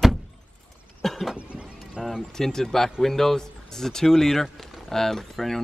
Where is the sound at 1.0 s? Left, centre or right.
Centre.